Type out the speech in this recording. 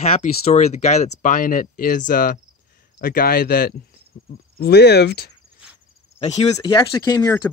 Happy story, the guy that's buying it is a guy that lived. He actually came here to